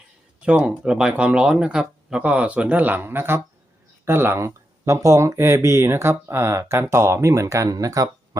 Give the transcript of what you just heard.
ช่องระบายความร้อนนะครับ แล้วก็ส่วนด้านหลังนะครับ ด้านหลังลำโพง AB นะครับการต่อไม่เหมือนกันนะครับ